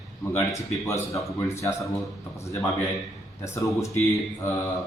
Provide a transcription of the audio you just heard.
मग गाडीचे papers, documents या सर्व तपासाच्या बाबी आहेत. त्या सर्व गोष्टी.